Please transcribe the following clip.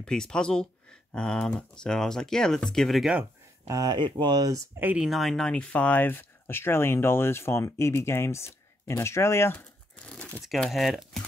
Piece puzzle. So I was like, yeah, let's give it a go. It was $89.95 Australian dollars from EBgames in Australia. Let's go ahead.